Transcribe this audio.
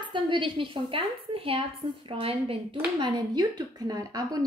Dann würde ich mich von ganzem Herzen freuen, wenn du meinen YouTube-Kanal abonnierst.